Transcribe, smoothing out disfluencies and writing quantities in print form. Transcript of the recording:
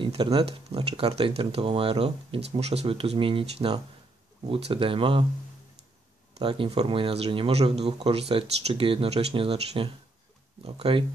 Internet, znaczy kartę internetową Aero, więc muszę sobie tu zmienić na WCDMA. Tak, informuje nas, że nie może w dwóch korzystać z 3G jednocześnie, znaczy się OK.